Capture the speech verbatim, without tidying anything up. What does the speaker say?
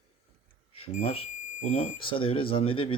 Şunlar. Bunu kısa devre zannedebilir.